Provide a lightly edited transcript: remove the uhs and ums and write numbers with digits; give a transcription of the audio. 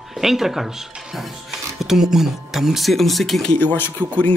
Entra, Carlos. Eu tô... Mano, tá muito... Eu não sei quem que... Eu acho que o Coringa.